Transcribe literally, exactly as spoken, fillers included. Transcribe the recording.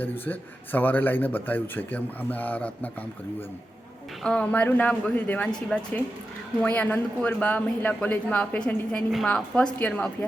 દિવસે સવારે લાવીને બતાવ્યું છે કે અમે આ રાતના કામ કર્યું એમ. અ, મારું નામ ગોહિલ દેવાંશીબા છે. હું અહીંયા નંદકુંવરબા મહિલા કોલેજમાં ફેશન ડિઝાઇનિંગમાં ફર્સ્ટ યરમાં અભ્યાસ.